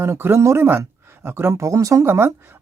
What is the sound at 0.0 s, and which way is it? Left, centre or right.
Speech, right.